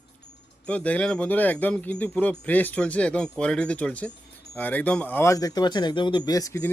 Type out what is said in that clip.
তো দেখলেন বন্ধুরা, একদম কিন্তু পুরো ফ্রেশ চলছে, একদম কোয়ালিটিতে চলছে। আর একদম আওয়াজ দেখতে পাচ্ছেন, একদম কিন্তু বেশ কি জিনিস।